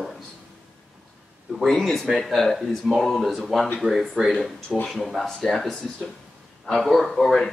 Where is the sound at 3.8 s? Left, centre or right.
Right.